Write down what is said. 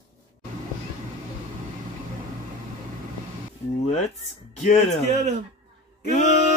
Let's get him. Let's get him. Go!